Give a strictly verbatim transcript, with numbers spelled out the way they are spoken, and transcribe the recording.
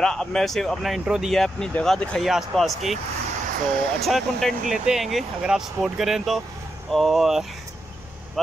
अब मैं सिर्फ अपना इंट्रो दिया है, अपनी जगह दिखाई है आसपास की, तो अच्छा कंटेंट लेते आएंगे अगर आप सपोर्ट करें तो। और।